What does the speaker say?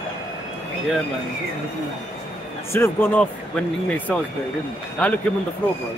Yeah, man. Should have gone off when he made subs, but he didn't. Now look him on the floor, bro.